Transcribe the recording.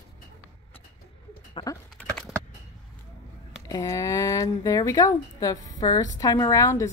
And there we go. The first time around is